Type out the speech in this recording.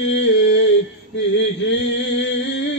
πηγή.